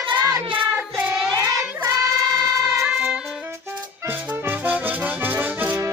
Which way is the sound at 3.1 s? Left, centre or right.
Centre.